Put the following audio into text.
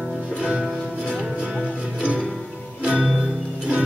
(no speech)